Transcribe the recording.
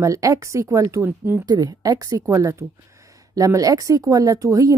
ال x equal 2، انتبه، x equal 2، لما ال x equal 2 هي.